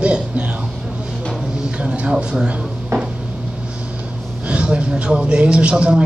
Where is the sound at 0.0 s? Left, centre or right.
Right.